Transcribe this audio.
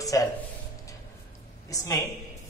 Cell. इसमें।